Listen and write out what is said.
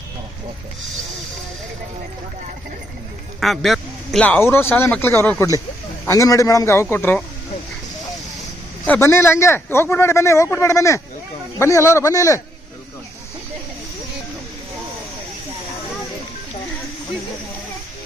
ಹಾಂ, ಬೇರೆ ಇಲ್ಲ, ಅವರು ಶಾಲೆ ಮಕ್ಳಿಗೆ ಅವ್ರವ್ರು ಕೊಡಲಿ. ಅಂಗನವಾಡಿ ಮೇಡಮ್ಗೆ ಅವ್ರು ಕೊಟ್ಟರು. ಬನ್ನಿ ಇಲ್ಲಿ, ಹಂಗೆ ಹೋಗ್ಬಿಡ್ಬೇಡಿ, ಬನ್ನಿ, ಹೋಗ್ಬಿಡ್ಬೇಡಿ, ಬನ್ನಿ ಬನ್ನಿ, ಎಲ್ಲರೂ ಬನ್ನಿ ಇಲ್ಲಿ.